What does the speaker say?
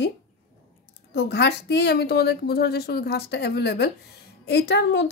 তো ঘাস দিয়েই আমি তোমাদেরকে বোঝানোর চেষ্টা করছি, ঘাসটা অ্যাভেলেবেল। এইটার মধ্যে।